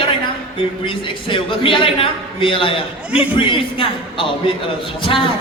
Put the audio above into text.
อะไรนะ มี Breeze Excel ก็คือ มีอะไรนะ มีอะไรอ่ะ มี Breeze ไง อ๋อมีเออครับ ใช่